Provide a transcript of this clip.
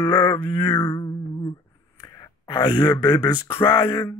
Love you. I hear babies crying.